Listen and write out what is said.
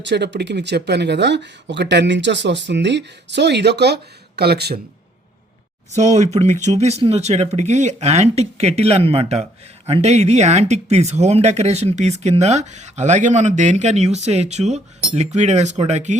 వచ్చేటప్పటికి మీకు చెప్పాను కదా, ఒక 10 ఇంచెస్ వస్తుంది. సో ఇదొక కలెక్షన్. సో ఇప్పుడు మీకు చూపిస్తుంది వచ్చేటప్పటికి యాంటిక్ కెటిల్ అనమాట. అంటే ఇది antique piece, home decoration piece కింద. అలాగే మనం దేనికైనా యూస్ చేయొచ్చు లిక్విడ్ వేసుకోవడానికి.